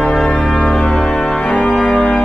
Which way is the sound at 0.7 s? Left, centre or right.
Left.